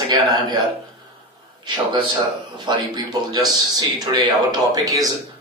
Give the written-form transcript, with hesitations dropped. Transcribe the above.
Again, I am here, Showkat sir, for you people. Just see, today our topic is